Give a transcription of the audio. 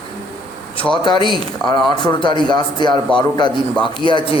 6 তারিখ আর 18 তারিখ আসতে আর 12টা দিন বাকি আছে।